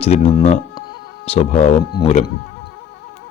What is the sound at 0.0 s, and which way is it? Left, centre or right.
Speech, left.